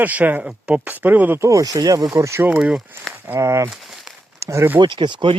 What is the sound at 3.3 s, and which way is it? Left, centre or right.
Speech, right.